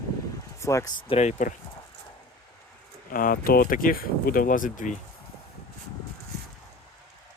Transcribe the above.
Flex Draper, то таких буде влазити дві.